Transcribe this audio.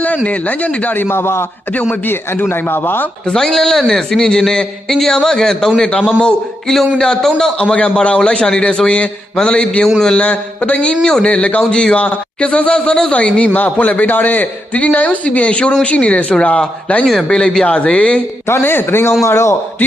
လတ်နဲ့လမ်းကြမ်းဒေသတွေမှာပါအပြုတ်မပြစ်အန်တုနိုင်မှာပါ။ဒီဇိုင်းလတ်လတ်နဲ့စီးနင်းခြင်းနဲ့အင်ဂျင်အာမခံ3နှစ်ဒါမှမဟုတ်ကီလိုမီတာ3000အာမခံပါတာကိုလိုက်ရှာနေတယ်ဆိုရင်မန္တလေးပြင်ဦးလွင်လမ်းပုသိမ်ကြီးမြို့နယ်လက်ကောင်းကြီးရွာခေတ်ဆန်းစားစားသောက်ဆိုင်နီးမှာဖွင့်လှစ်ပေးထားတဲ့ DD9 CPN showroom ရှိနေတယ်ဆိုတာလမ်းညွှန်ပေးလိုက်ပါရစေ။ဒါနဲ့သတင်းကောင်းကတော့ဒီ